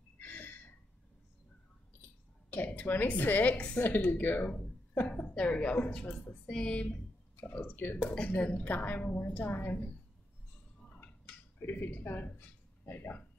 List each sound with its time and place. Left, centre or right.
0.2 s a sound: left
2.5 s a woman's voice: left
3.8 s a woman's voice: left
7.6 s speech: left
8.0 s a woman's voice: centre; by 9.8 s left
11.6 s speech: left